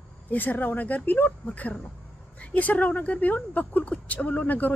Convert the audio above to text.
የሰራው ነገር ቢኖር ምክር ነው። የሰራው ነገር ቢሆን በኩል ቁጭ ብሎ ነገሮች።